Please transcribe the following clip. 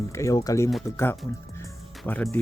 Ayaw kalimot og kaon para di.